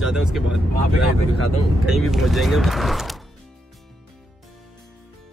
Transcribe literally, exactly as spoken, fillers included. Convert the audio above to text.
जाते हैं उसके बाद वहाँ पे कहाँ पे दिखाता हूँ, कहीं भी पहुँच जाएंगे।